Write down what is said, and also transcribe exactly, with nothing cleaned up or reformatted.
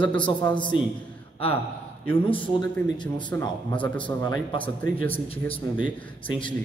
A pessoa fala assim: ah, eu não sou dependente emocional, mas a pessoa vai lá e passa três dias sem te responder, sem te ligar.